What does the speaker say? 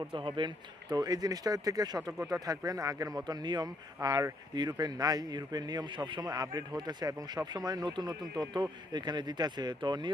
করতে হবে। তো এই জিনিসটা থেকে সতর্কতা থাকবেন। আগের মতো নিয়ম আর ইউরোপের নাই। ইউরোপের নিয়ম সবসময় আপডেট হতেছে এবং সবসময় নতুন নতুন তথ্য এখানে দিতেছে। তো।